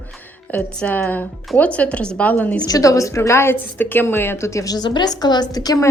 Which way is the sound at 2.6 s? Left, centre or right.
Left.